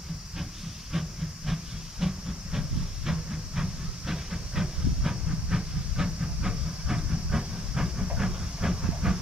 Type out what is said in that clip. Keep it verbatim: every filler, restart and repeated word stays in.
(no speech)